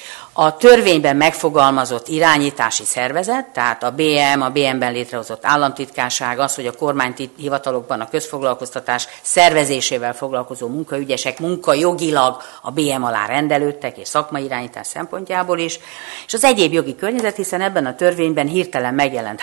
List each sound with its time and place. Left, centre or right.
0.4 s a man's voice: centre